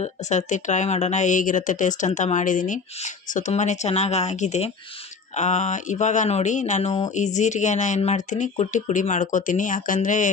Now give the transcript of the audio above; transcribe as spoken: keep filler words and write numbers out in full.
ಸರ್ತಿ ಟ್ರೈ ಮಾಡೋಣ ಹೇಗಿರುತ್ತೆ ಟೇಸ್ಟ್ ಅಂತ ಮಾಡಿದ್ದೀನಿ. ಸೊ ತುಂಬಾ ಚೆನ್ನಾಗಿ ಆಗಿದೆ. ಇವಾಗ ನೋಡಿ, ನಾನು ಈ ಜೀರಿಗೆನ ಏನು ಮಾಡ್ತೀನಿ, ಕುಟ್ಟಿ ಪುಡಿ ಮಾಡ್ಕೋತೀನಿ. ಯಾಕಂದರೆ.